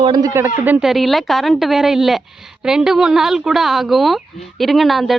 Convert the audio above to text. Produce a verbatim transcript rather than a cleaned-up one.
உடஞ்சு கிடக்குதுன்னு தெரியல. கரண்ட் வேற இல்லை. ரெண்டு மூணு நாள் கூட ஆகும். இருங்க, நான் அந்த.